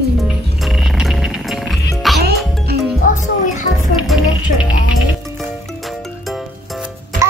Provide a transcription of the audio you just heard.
A. Also, we have for the letter A.